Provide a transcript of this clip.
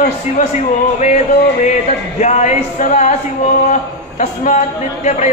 ಶಿವ ಶಿವೋ ವೇದೋ ವೇದಧ್ಯಾಯ ಸದಾ ಶಿವೋ ತಸ್ಮಾತ್ ನಿತ್ಯ.